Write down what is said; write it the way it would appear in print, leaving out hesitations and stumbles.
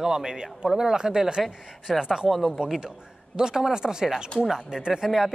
Gama media. Por lo menos la gente de LG se la está jugando un poquito. Dos cámaras traseras, una de 13 MP.